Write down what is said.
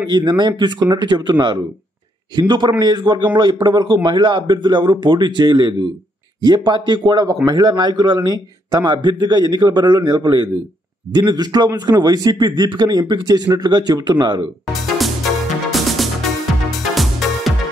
ఈ నిర్ణయం తీసుకున్నట్టు చెబుతున్నారు. హిందూపురం నియోజకవర్గంలో ఇప్పటివరకు మహిళా అభ్యర్థులు ఎవరూ పోటీ చేయలేదు. ఏ పార్టీ కూడా ఒక మహిళా నాయకురాలని తమ అభ్యర్థిగా ఎన్నికల బరిలో నిలపలేదు. దీన్ని దృష్టిలో ఉంచుకుని వైసీపీ దీపికను ఎంపిక చేసినట్లుగా చెబుతున్నారు.